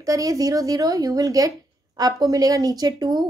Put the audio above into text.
करिए 0 0, you will get, आपको मिलेगा नीचे 2।